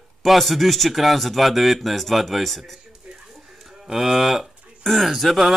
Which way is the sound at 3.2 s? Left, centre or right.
Centre.